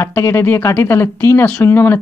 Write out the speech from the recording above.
8টাকে এটা দিয়ে কাটি, তাহলে 3 আর 0 মানে।